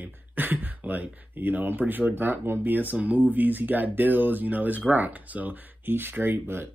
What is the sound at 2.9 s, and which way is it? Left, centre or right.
Speech, right.